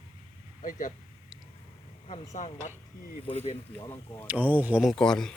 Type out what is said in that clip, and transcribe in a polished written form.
ไอ้จะ ท่านสร้างวัดที่บริเวณหัวมังกร โอ้หัวมังกร